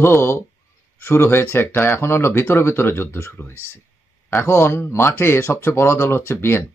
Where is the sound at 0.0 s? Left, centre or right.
Left.